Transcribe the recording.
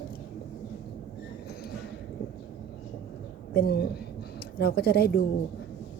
เป็น เราก็จะได้ดู